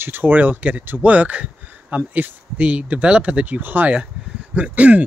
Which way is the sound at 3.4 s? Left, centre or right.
Right.